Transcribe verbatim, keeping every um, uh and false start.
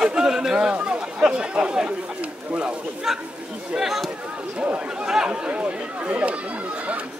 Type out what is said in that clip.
No.